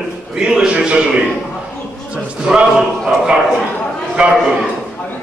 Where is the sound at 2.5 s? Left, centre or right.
Centre.